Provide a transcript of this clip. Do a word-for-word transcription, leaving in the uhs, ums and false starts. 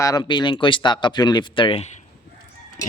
Parang feeling ko stock up yung lifter eh.